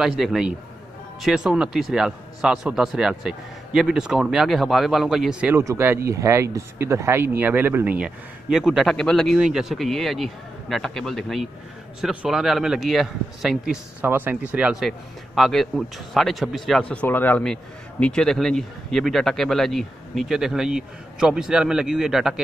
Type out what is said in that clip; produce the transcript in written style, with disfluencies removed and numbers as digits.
Price देख लें जी, 629 रियाल, 710 रियाल से। ये भी डिस्काउंट में। आगे हवावे वालों का ये सेल हो चुका है जी, है इधर है ही नहीं, अवेलेबल नहीं है। ये कुछ डाटा केबल लगी हुई है, जैसे कि ये है जी डाटा केबल देख लें जी, सिर्फ 16 रियाल में लगी है, 37, 37.25 रियाल से। आगे 26.5 रियाल से 16 रियाल में। नीचे देख लें जी, ये भी डाटा केबल है जी। नीचे देख लें जी, 24 रियाल में लगी हुई है डाटा।